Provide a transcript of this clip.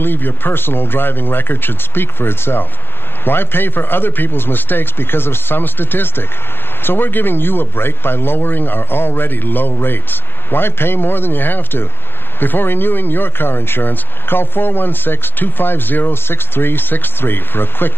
Believe your personal driving record should speak for itself. Why pay for other people's mistakes because of some statistic? So we're giving you a break by lowering our already low rates. Why pay more than you have to? Before renewing your car insurance, call 416-250-6363 for a quick